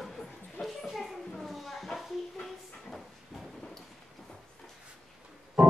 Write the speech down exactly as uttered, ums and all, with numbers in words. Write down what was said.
Can you try something a little more upbeat, please?